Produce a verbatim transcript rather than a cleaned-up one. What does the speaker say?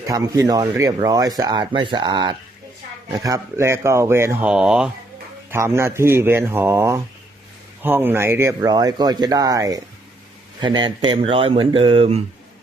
ทำที่นอนเรียบร้อยสะอาดไม่สะอาด นะครับ และก็เวรหอ ทำหน้าที่เวรหอ ห้องไหนเรียบร้อยก็จะได้ คะแนนเต็มร้อยเหมือนเดิม